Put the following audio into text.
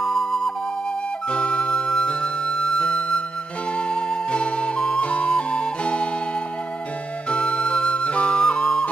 (no speech)